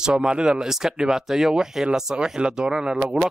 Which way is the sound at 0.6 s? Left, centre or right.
Centre.